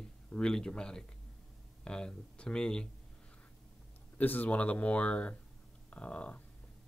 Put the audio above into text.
Really dramatic. And to me, this is one of the more